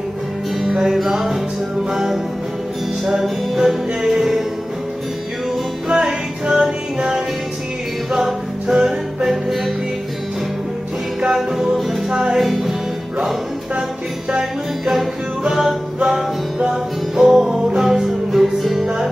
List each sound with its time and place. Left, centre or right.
0.6 s music: centre
5.9 s music: centre
11.1 s music: centre
12.4 s music: centre
17.2 s music: centre